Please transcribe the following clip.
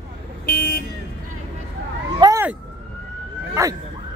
Hey! Hey!